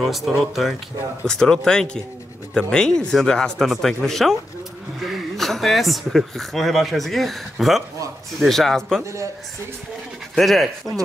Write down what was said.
Estourou o tanque. Estourou o tanque? Também? Você anda arrastando o tanque no chão? Acontece. Vamos rebaixar isso aqui? Vamos? Deixar raspando? Né, Jack? Vamos.